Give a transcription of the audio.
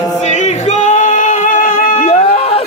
Zico! Yes!